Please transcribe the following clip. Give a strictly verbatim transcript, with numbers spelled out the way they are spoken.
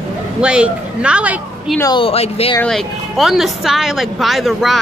Like, not like, you know, like there, like on the side, like by the ride.